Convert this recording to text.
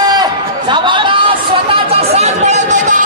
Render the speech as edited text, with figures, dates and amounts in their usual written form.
जबरदस्त स्वतःचा साथ पळतोय.